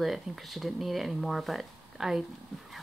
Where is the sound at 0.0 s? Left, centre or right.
Centre.